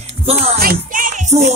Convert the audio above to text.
5, 4.